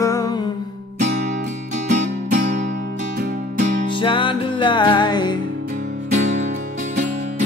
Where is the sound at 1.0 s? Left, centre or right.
Right.